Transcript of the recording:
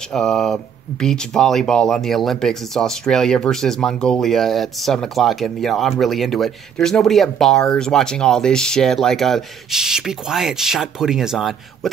Beach volleyball on the Olympics. It's Australia versus Mongolia at 7 o'clock, and, you know, I'm really into it. There's nobody at bars watching all this shit. Like, shh, be quiet, shot putting is on. What